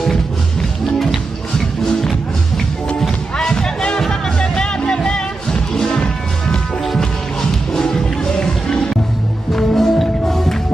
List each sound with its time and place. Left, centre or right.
0.0 s music: centre
7.8 s music: centre
9.5 s music: centre